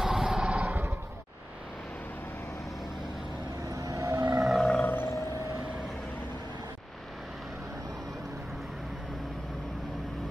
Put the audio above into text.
(no speech)